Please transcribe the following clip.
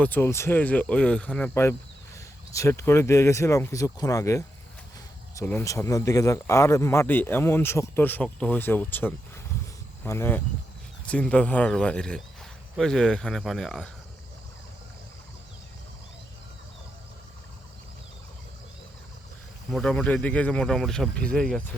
চলছে। এই যে ওইখানে পাইপ সেট করে দিয়ে গেছিলাম কিছুক্ষণ আগে। চলুন সামনের দিকে যাক। আর মাটি এমন শক্ত শক্ত হয়েছে বুঝছেন, মানে চিন্তাধারার বাইরে। ওই যে এখানে পানি মোটামুটি এদিকে যে মোটামুটি সব ভিজেই গেছে।